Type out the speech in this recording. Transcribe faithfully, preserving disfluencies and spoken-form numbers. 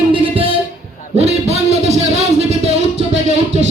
জিন্দেগিতে উনি বাংলাদেশের রাজনীতিতে উচ্চ থেকে উচ্চ।